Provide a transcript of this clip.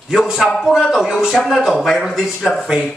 Yung 10 na to, yung 9 na to, mayroon din silang faith.